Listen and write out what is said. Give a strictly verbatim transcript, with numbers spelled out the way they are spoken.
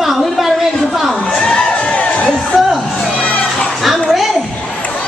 Fall. Anybody ready to fall? Yes, sir. I'm ready.